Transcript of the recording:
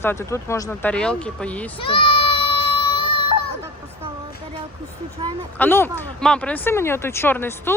Кстати, тут можна тарілки поїсти. Отак поставила тарелку случайно. А ну, мам, принеси мені отой чорний стул.